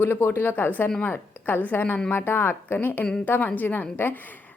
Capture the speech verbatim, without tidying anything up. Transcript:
ముగ్గుల పోటీలో కలిసాను కలిసాను అనమాట ఆ అక్కని. ఎంత మంచిదంటే.